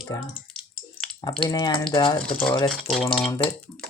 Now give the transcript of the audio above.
അപ്പോൾ പിന്നെ ഞാനിതാ ഇതുപോലെ സ്പൂൺ കൊണ്ട്.